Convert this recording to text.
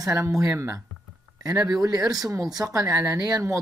مثلا مهمة. هنا بيقول لي ارسم ملصقا اعلانيا.